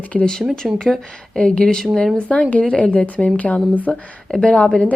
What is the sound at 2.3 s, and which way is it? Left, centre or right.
Speech, left.